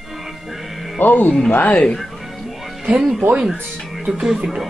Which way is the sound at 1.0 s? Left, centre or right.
Left.